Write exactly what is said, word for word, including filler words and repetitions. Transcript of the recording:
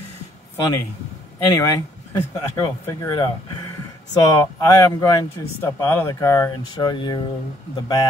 Funny. Anyway, I will figure it out. So I am going to step out of the car and show you the back.